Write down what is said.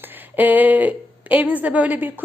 Evinizde böyle bir